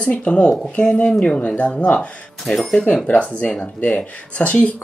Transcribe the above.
スビットも固形燃料の値段が600円プラス税なので、差し引く。